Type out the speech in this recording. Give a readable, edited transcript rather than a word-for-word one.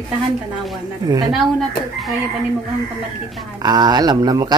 Tahan tanawa na. Tanawa na to kaya ba nimo ang kamalditahan? Ah, alam na.